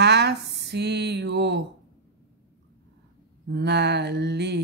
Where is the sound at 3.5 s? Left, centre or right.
Right.